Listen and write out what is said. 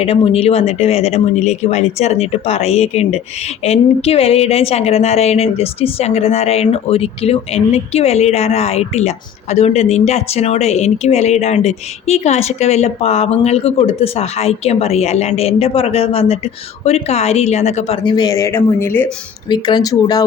മുന്നിൽ വന്നിട്ട് വേദയുടെ മുന്നിലേക്ക് വലിച്ചെറിഞ്ഞിട്ട് പറയുകയൊക്കെ ഉണ്ട്, എനിക്ക് വിലയിടാൻ ശങ്കരനാരായണൻ, ജസ്റ്റിസ് ശങ്കരനാരായണൻ ഒരിക്കലും എനിക്ക് വിലയിടാനായിട്ടില്ല. അതുകൊണ്ട് നിന്റെ അച്ഛനോട് എനിക്ക് വിലയിടാണ്ട് ഈ കാശൊക്കെ വല്ല പാവങ്ങൾക്ക് കൊടുത്ത് സഹായിക്കാൻ പറയുക, അല്ലാണ്ട് എന്റെ പുറകെ വന്നിട്ട് ഒരു കാര്യമില്ല എന്നൊക്കെ പറഞ്ഞ് വേദയുടെ മുന്നിൽ വിക്രം ചൂടാവും.